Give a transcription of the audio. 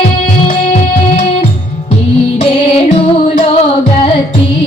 ഈരേഴു ലോകത്തി.